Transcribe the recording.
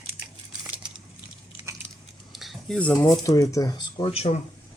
І замотуєте скотчем.